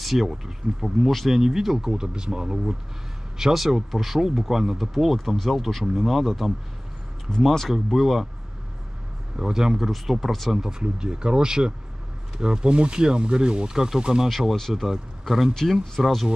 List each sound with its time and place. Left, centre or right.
0.0 s speech: centre
1.9 s speech: centre
3.5 s speech: centre
9.4 s speech: centre
10.5 s speech: centre
14.7 s speech: centre